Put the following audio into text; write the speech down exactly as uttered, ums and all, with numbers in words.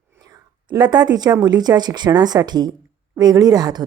लता तिच्या मुलीच्या शिक्षणासाठी वेगळी राहत होती.